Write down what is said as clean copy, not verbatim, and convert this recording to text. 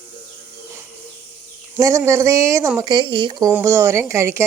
അന്നേരം വെറുതെ നമുക്ക് ഈ കൂമ്പ് തോരൻ കഴിക്കാൻ.